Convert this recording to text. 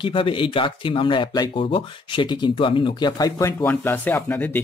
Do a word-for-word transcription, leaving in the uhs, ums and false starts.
কিভাবে এই dark theme আমরা অ্যাপ্লাই করব সেটি কিন্তু আমি Nokia five point one প্লাসে আপনাদের।